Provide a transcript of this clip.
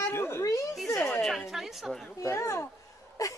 Good. He's trying to tell you something. Yeah.